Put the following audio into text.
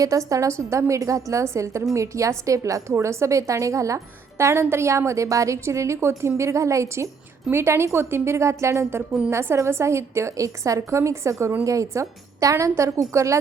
घेत असताना सुद्धा मीठ घातलं असेल तर मीठ या स्टेपला थोडंसं बेताने घाला. त्यानंतर यामध्ये बारीक चिरलेली कोथिंबीर घालायची. मीठ आणि कोथिंबीर घातल्यानंतर पुन्हा सर्व साहित्य एकसारखं मिक्स करून घ्यायचं. त्यानंतर कुकरला.